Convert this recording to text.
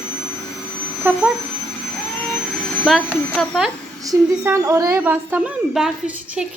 Kapat. Bak şimdi kapat. Şimdi sen oraya bas, tamam mı? Ben fişi çek.